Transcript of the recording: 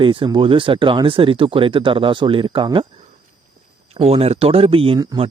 பேசும்போது சற்று அனுசரித்து குறைத்து தரதா சொல்லியிருக்காங்க. ஓனர் தொடர்பு எண்.